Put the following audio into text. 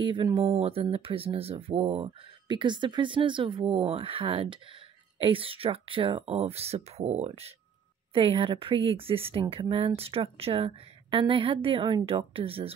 Even more than the prisoners of war, because the prisoners of war had a structure of support. They had a pre-existing command structure and they had their own doctors as